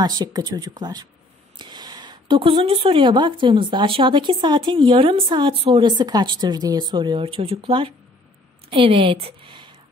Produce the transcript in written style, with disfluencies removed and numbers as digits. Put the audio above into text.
Şıkkı çocuklar. Dokuzuncu soruya baktığımızda aşağıdaki saatin yarım saat sonrası kaçtır diye soruyor çocuklar. Evet.